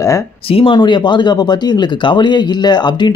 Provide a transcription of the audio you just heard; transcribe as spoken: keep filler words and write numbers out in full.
சீமானுடைய பாதுகாப்பை பத்தி எங்களுக்கு கவலையே இல்லை அப்படின்ற.